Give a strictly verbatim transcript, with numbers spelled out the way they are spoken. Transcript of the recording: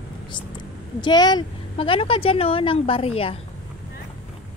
Psst, Jel, mag-ano ka dyan oh, ng barya.